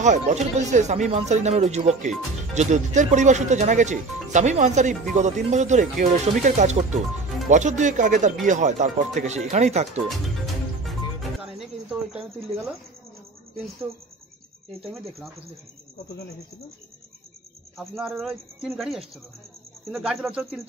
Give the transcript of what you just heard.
হয় বছর 25-এ শামীম আনসারি নামের ওই যুবককে। যদিও ধৃতের পরিবার সূত্রে জানা গেছে, শামীম আনসারি বিগত 3 বছর ধরে কেরলের শ্রমিকের কাজ করত। বছর দুয়েক আগে তার বিয়ে হয়, তারপর থেকে সে এখানেই থাকতো। জানিনি, কিন্তু ওই টাইমে তুলে গেল, কিন্তু এই টাইমে দেখলাম, আর কিছু দেখিনি। কতজন এসেছিল? আপনার ওই 3 গাড়ি এসেছিল, কিন্তু গাড়ি চালাচ্ছিল 3।